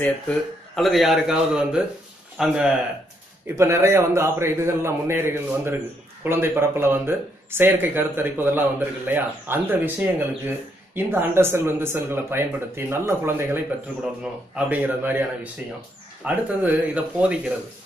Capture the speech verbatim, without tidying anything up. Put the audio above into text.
சேர்த்து அல்லது யாருக்காவது வந்து அந்த இப்ப நிறைய வந்து ஆப்ரே இதுகள்லாம் முன்னேறிகள் வந்திருக்கு. குழந்தை பிறப்புல வந்து செயற்கை கருத்தரிப்பதெல்லாம் வந்திருக்கு இல்லையா? அந்த விஷயங்களுக்கு இந்த அண்ட செல் வந்து செல்களை பயன்படுத்தி நல்ல குழந்தைகளை பெற்றுக் கொடுக்கணும் அப்படிங்கிற மாதிரியான விஷயம். அடுத்தது இதை போதிக்கிறது.